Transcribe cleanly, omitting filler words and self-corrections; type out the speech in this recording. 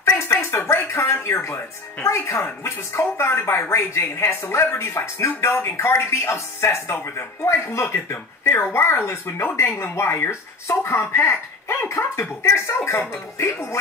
Thanks to Raycon earbuds. Raycon, which was co-founded by Ray J and has celebrities like Snoop Dogg and Cardi B obsessed over them. Like, look at them. They are wireless with no dangling wires, so compact and comfortable. They're so comfortable. People would